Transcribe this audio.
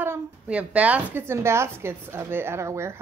We have baskets and baskets of it at our warehouse.